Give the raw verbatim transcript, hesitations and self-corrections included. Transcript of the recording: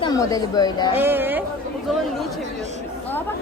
Modeli böyle. Ee, o zaman niye çeviriyorsun? Aa bak.